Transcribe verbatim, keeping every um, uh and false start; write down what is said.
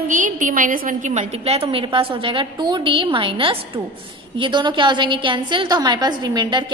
D minus one की multiply, तो मेरे पास हो जाएगा to D minus two. ये दोनों क्या हो जाएंगे? कैंसिल। तो हमारे पास रिमाइंडर।